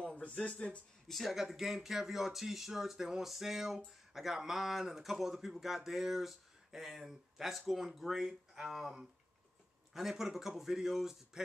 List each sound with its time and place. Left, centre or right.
0.3 s speech: left
1.0 s speech: centre
9.9 s speech: centre